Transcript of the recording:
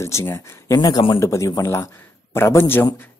என்ன கமெண்ட் பதிவு பண்ணலாம்? பிரபஞ்சம்.